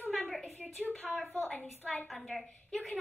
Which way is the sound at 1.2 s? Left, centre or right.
Left.